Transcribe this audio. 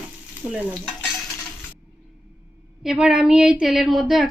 তুলে নেব। এবার আমি এই তেলের মধ্যে এক